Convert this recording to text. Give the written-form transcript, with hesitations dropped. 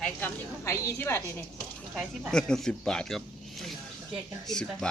ขายกำนี่เขาขาย20 บาทเองนี่ขาย10 บาท 10 บาทครับ แจกกันกินไป 10 บาท.